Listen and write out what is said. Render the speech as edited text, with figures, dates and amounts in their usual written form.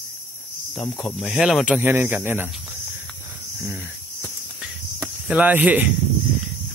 Tam khawp mai. He lam atang hianin kan en ang. Helai hi.